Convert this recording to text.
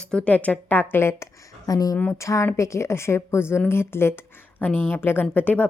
वस्तू त्याच्यात टाकलेत आणि मग छानपैकी असे पुजून घेतलेत आणि आपल्या गणपती बाप्पा.